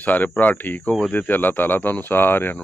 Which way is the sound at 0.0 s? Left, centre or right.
Left.